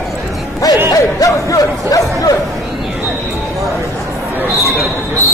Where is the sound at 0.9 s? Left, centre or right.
Left.